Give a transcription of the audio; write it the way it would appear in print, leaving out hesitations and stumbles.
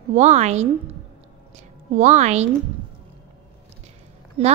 Wine, wine.